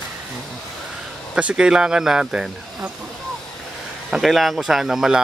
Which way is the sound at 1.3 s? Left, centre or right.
Centre.